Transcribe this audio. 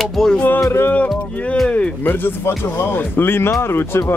What up, yeah! Merge să facem house. Linaru, ce faci?